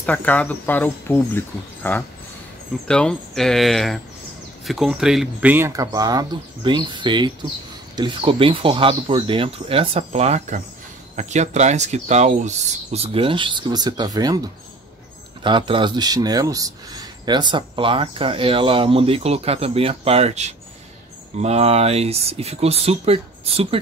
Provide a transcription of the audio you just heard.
Destacado para o público, tá? Então, ficou um trailer bem acabado, bem feito. Ele ficou bem forrado por dentro. Essa placa aqui atrás que tá os ganchos que você tá vendo, tá atrás dos chinelos. Essa placa, ela mandei colocar também a parte, mas e ficou super, super.